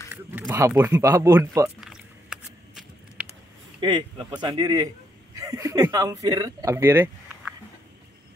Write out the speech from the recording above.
Babon, babon, Pak. Lepas sandiri. Hampir. Hampir, e.